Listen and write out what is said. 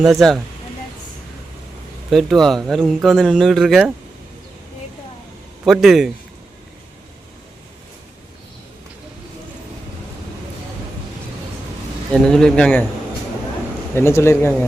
வந்தாச்சா? போயிட்டு வா. வேறு இங்கே வந்து நின்றுக்கிட்டு இருக்க போட்டு. என்ன சொல்லியிருக்காங்க? என்ன சொல்லியிருக்காங்க?